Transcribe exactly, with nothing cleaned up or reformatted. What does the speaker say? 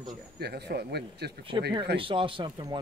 Yeah, that's right. When just before he She apparently came. saw something one.